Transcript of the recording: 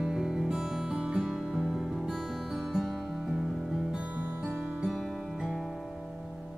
(no speech)